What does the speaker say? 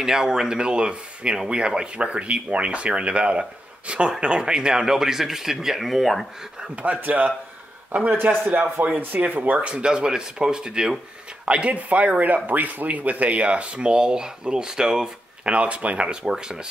Now we're in the middle of, you know, we have like record heat warnings here in Nevada. So I know right now nobody's interested in getting warm. But I'm going to test it out for you and see if it works and does what it's supposed to do. I did fire it up briefly with a small little stove, and I'll explain how this works in a